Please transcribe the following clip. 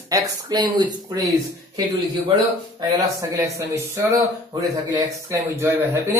Exclaim with praise, সেইটো লিখিব পাৰো। এলাছ থাকিলে এক্সক্লেইম উইথ চৰ', হুৰে থাকিলে exclaim with joy বা হেপিনেছ।